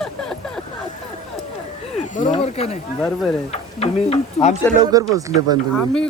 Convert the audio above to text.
बरोबर का नाही? बरोबर आहे. तुम्ही आमच्या लवकर पोहोचले पण तुम्ही. आम्ही.